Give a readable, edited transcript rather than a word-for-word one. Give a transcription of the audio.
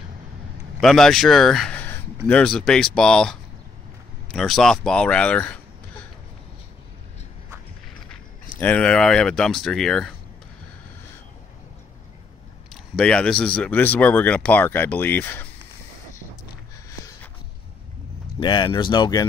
But I'm not sure. There's a baseball, or softball rather. And I already have a dumpster here. But yeah, this is where we're gonna park, I believe. And there's no